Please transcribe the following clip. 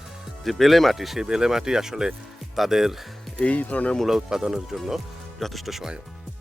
যে বেলে মাটি, সেই বেলে মাটি আসলে তাদের এই ধরনের মূলা উৎপাদনের জন্য যথেষ্ট সহায়ক।